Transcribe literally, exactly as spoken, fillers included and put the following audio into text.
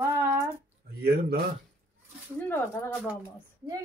Var. Yiyelim daha. Bizim de var kara kabağımız. Niye?